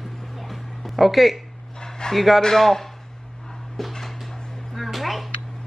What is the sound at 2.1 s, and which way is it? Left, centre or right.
Speech, centre.